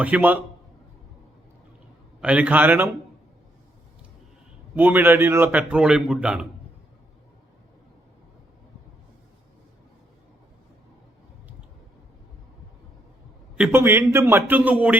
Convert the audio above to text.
മഹിമ. അതിന് കാരണം ഭൂമിയുടെ അടിയിലുള്ള പെട്രോളിയം ഗുഡാണ്. ഇപ്പൊ വീണ്ടും മറ്റൊന്നുകൂടി.